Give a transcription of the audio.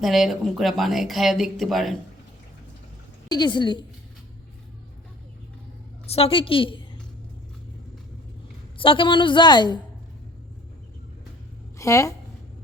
আপনারা এরকম করে বানায় খায়া দেখতে পারেন। গেছিলি চকে? কি চকে মানুষ যায়? হ্যাঁ।